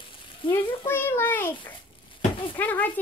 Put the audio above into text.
Usually, like, it's kind of hard to